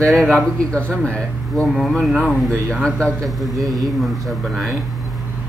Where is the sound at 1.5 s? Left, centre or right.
Centre.